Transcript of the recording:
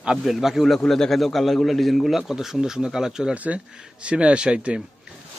Update. বাকিগুলো খুলে দেখা দাও, কালারগুলো, ডিজাইনগুলো কত সুন্দর সুন্দর কালার চলে আসছে সিমাইয়ের সাইতে।